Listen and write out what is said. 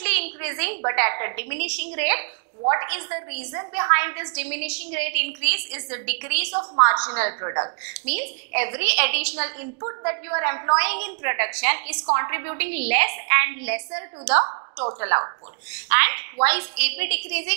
Increasing but at a diminishing rate. What is the reason behind this diminishing rate increase is the decrease of marginal product. Means every additional input that you are employing in production is contributing less and lesser to the total output. And why is AP decreasing?